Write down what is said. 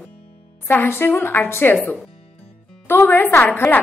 600हून 800 असो, तो वेळ सारखा.